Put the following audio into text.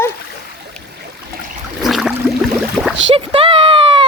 Çıktı.